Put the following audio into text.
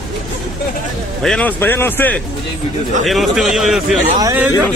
भैया नमस्ते, भैया नमस्ते, भैया नमस्ते, भैया नमस्ते।